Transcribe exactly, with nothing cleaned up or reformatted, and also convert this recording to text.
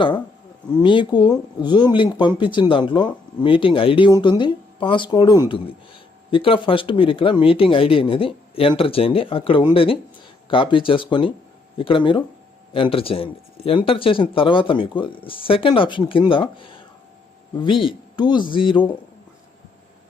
మీకు Zoom link పంపించిన దాంట్లో మీటింగ్ ఐడి ఉంటుంది, పాస్కోడ్ ఉంటుంది. ఇక్కడ ఫస్ట్ మీరు ఇక్కడ మీటింగ్ ఐడి అనేది ఎంటర్ చేయండి. అక్కడ ఉండేది కాపీ చేసుకొని ఇక్కడ మీరు ఎంటర్ చేయండి. ఎంటర్ చేసిన తర్వాత మీకు సెకండ్ ఆప్షన్ కింద వి టూ జీరో.